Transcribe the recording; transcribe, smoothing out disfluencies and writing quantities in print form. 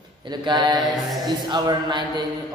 Hello guys, this our 19.